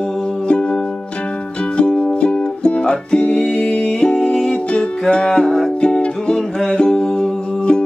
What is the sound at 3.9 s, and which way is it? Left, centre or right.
Humming, left.